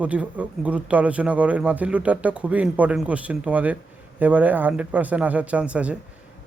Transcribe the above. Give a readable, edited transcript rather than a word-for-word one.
গুরুত্ব আলোচনা করো। এর মার্টিন লুথারটা খুবই ইম্পর্টেন্ট কোশ্চেন তোমাদের, এবারে 100% আসার চান্স আছে।